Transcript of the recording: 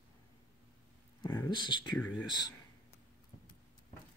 Now, this is curious.